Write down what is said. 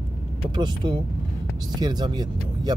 Po prostu stwierdzam jedno. Ja